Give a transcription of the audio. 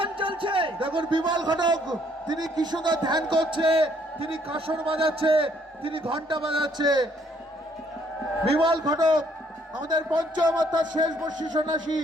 চলছে। দেখুন বিমল ঘটক, তিনি কি সুন্দর ধ্যান করছে, তিনি কাসর বাজাচ্ছে, তিনি ঘন্টা বাজাচ্ছে। বিমল ঘটক আমাদের পঞ্চম অর্থাৎ শেষ বর্ষী সন্ন্যাসী।